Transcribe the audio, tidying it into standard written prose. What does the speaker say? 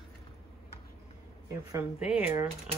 And from there,